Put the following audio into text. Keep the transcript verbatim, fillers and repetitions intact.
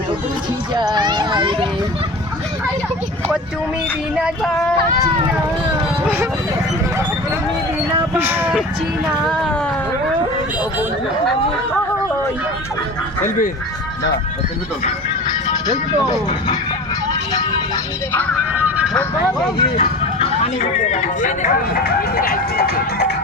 বুঝি যায় রে। ও তুমি বিনা বাঁচি না, তুমি বিনা বাঁচি না, ও বন্ধু তুমি কই? সেলফি না, সেলফি তোল, সেলফি তোল।